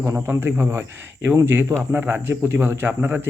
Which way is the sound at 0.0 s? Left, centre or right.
Right.